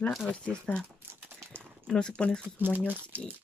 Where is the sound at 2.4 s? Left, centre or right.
Right.